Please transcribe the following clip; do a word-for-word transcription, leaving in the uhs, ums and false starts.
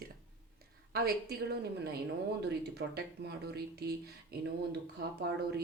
ಆ ವ್ಯಕ್ತಿಗಳು ನಿಮ್ಮನ್ನು ಏನೋ ಒಂದು ರೀತಿ ಪ್ರೊಟೆಕ್ಟ್ ಮಾಡೋ ರೀತಿ, ಏನೋ ಒಂದು ಕಾಪಾಡೋ ರೀತಿ.